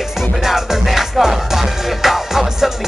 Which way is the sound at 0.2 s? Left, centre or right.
Centre.